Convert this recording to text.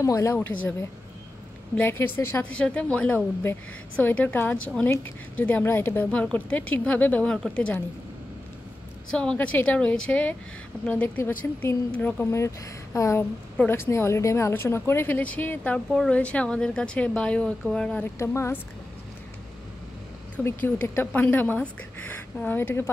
ময়লা উঠে যাবে, ব্ল্যাক হেডসের সাথে সাথে ময়লা উঠবে। সো এটার কাজ অনেক, যদি আমরা এটা ব্যবহার করতে ঠিকভাবে ব্যবহার করতে জানি। সো আমার কাছে এটা রয়েছে, আপনারা দেখতে পাচ্ছেন তিন রকমের প্রোডাক্টস নিয়ে অলরেডি আমি আলোচনা করে ফেলেছি। তারপর রয়েছে আমাদের কাছে বায়ো অ্যাকোয়ার আরেকটা মাস্ক, খুবই কিউট একটা পান্ডা মাস্ক। এটাকে